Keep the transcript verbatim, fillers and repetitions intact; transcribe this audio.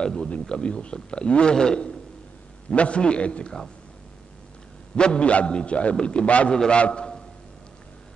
है, दो दिन का भी हो सकता है। ये है नफली एतिकाफ, जब भी आदमी चाहे। बल्कि बाज़ हज़रात।